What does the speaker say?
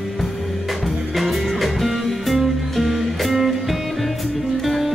(no speech)